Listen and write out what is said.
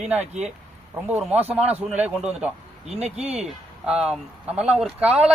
வீணாக்கி ரொம்ப ஒரு மோசமான சூழ்நிலையை கொண்டு வந்துட்டோம். இன்னைக்கு நம்மெல்லாம் ஒரு கால